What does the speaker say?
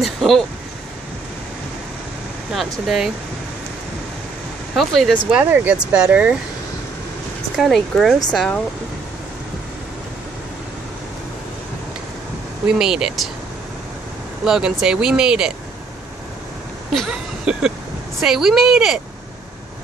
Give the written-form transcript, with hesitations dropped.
No. Not today. Hopefully this weather gets better. It's kind of gross out. We made it. Logan, say, we made it. Say, we made it.